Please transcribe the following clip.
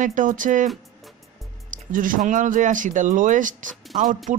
একটা হচ্ছে, যদি সংজ্ঞা অনুযায়ী আসি, the lowest output.